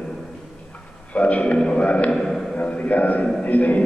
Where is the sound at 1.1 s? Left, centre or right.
Left.